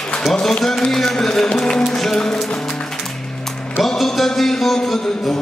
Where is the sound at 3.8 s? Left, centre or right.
Centre.